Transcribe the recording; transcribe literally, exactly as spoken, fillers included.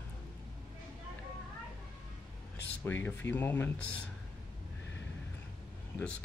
Just wait a few moments. This